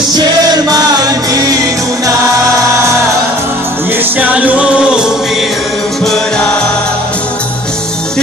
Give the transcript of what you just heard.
Cel mai minunat, ești al lumii împărat.